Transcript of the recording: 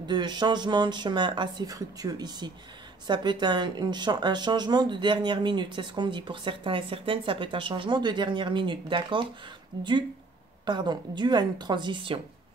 De changement de chemin assez fructueux ici. Ça peut être un changement de dernière minute, c'est ce qu'on me dit pour certains et certaines, ça peut être un changement de dernière minute, d'accord? Dû à une transition.